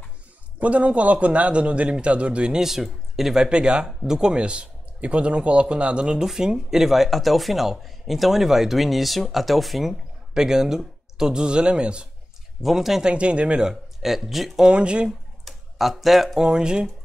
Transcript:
Quando eu não coloco nada no delimitador do início, ele vai pegar do começo. E quando eu não coloco nada no do fim, ele vai até o final. Então ele vai do início até o fim, pegando todos os elementos. Vamos tentar entender melhor. É de onde até onde.